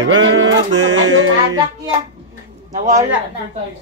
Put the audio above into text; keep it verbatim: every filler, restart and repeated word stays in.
Birthday! Adak ya. Nawala na.